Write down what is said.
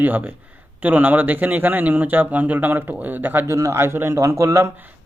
হবে। চলুন আমরা দেখে নিই। এখানে নিম্নচাপ অঞ্চলটা আমরা একটু দেখার জন্য আইসো লাইনটা অন করলাম।